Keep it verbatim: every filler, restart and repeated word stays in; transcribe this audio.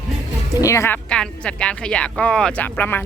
นี่นะครับ การจัดการขยะก็จะประมาณ